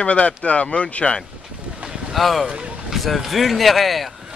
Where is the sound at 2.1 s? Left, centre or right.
Centre.